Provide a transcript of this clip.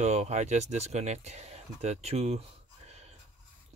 So I just disconnect the two.